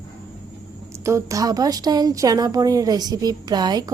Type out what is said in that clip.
তো ধাবা স্টাইল চানা পনির রেসিপি প্রায়।